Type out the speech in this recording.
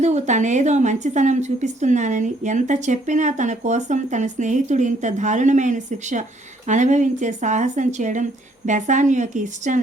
తనేదో మంచితనం చూపిస్తున్నానని ఎంత చెప్పినా తన కోసం తన స్నేహితుడు ఇంత దారుణమైన శిక్ష అనుభవించే సాహసం చేయడం బసానియోకి ఇష్టం.